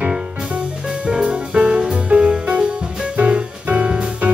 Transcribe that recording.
(no speech)